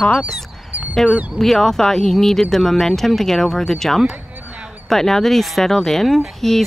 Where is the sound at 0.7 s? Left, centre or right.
Right.